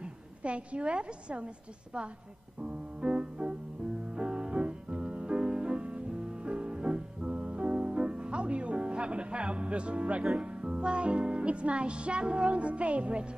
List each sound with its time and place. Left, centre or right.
0.0 s a woman's voice: right
2.6 s music: right